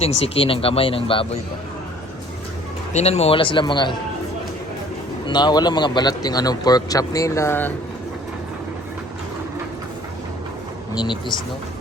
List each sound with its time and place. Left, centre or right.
0.0 s speech: centre
2.9 s speech: left
5.2 s speech: centre
10.9 s speech: centre